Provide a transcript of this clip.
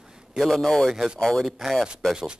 Illinois has already passed special